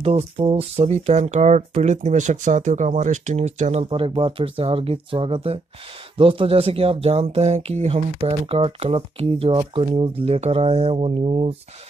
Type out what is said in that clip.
दोस्तों, सभी pan card पीड़ित निवेशक साथियों का हमारे ST news channel पर एक बार फिर से हार्दिक स्वागत है। दोस्तों, जैसे कि आप जानते हैं कि हम pan card club की जो आपको न्यूज़ लेकर आए हैं वो न्यूज़।